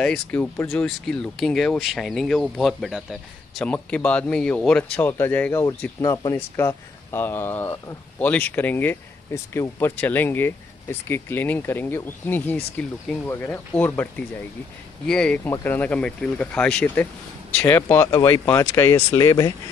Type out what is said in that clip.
इसके ऊपर जो इसकी लुकिंग है, वो शाइनिंग है, वो बहुत बढ़ाता है। चमक के बाद में ये और अच्छा होता जाएगा और जितना अपन इसका पॉलिश करेंगे, इसके ऊपर चलेंगे, इसकी क्लीनिंग करेंगे, उतनी ही इसकी लुकिंग वगैरह और बढ़ती जाएगी। ये एक मकराना का मटेरियल का खासियत है। 6x5 का ये स्लेब है।